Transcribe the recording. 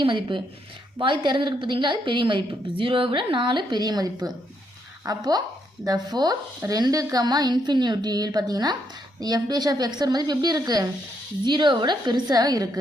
மதிப்பு. வாய் திறந்துருக்கு பார்த்தீங்களா? அது பெரிய மதிப்பு. ஜீரோவை விட நாலு பெரிய மதிப்பு. அப்போது தேர்ஃபோர் ரெண்டு கமா இன்ஃபினிட்டியில் பார்த்தீங்கன்னா F dash of எக்ஸோட மதிப்பு எப்படி இருக்குது? ஜீரோவை விட பெருசாக இருக்குது.